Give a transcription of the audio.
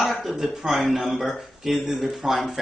Product of the prime number gives you the prime